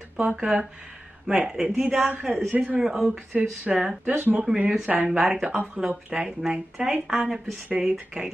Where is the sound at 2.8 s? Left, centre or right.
Centre.